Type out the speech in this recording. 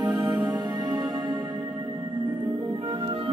(no speech)